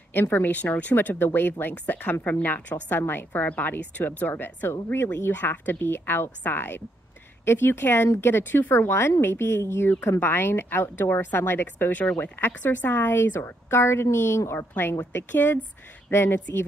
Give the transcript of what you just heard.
information or too much of the wavelengths that come from natural sunlight for our bodies to absorb it. So really, you have to be outside. If you can get a 2-for-1, maybe you combine outdoor sunlight exposure with exercise or gardening or playing with the kids, then it's even